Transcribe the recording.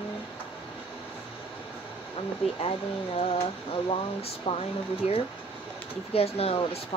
I'm gonna be adding a long spine over here. If you guys know what a spine